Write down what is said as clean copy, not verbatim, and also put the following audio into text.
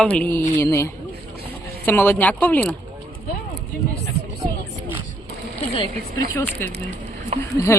Павліни. Це молодняк павліна? Да, 3 месяца, 18. Хозяйка с прической, блин.